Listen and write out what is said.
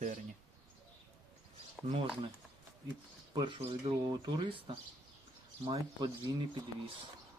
Ножни і першого, і другого туриста мають подвійний підвіс.